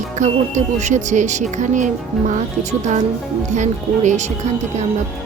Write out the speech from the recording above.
ভিক্ষা করতে বসেছে, সেখানে মা কিছু দান ধ্যান করে সেখান থেকে আমরা।